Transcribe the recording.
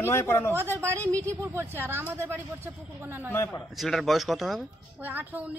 ওদের বাড়ি মিঠিপুর পড়ছে আর আমাদের বাড়ি পড়ছে পুকুরকোনা নয়াপাড়া। ছেলেটার বয়স কত হবে? ওই 18-19।